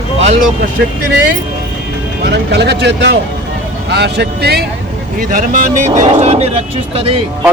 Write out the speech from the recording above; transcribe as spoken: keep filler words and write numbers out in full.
వాళ్ళ ఒక శక్తిని మనం కలగచేద్దాం. ఆ శక్తి ఈ ధర్మాన్ని, దేశాన్ని రక్షిస్తుంది.